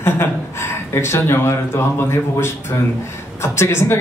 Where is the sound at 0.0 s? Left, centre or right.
Left.